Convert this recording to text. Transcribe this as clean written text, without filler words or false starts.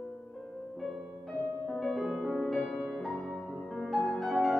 (no speech)